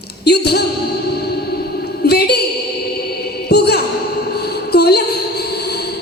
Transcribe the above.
യുദ്ധം, വെടി, പുക, കൊല.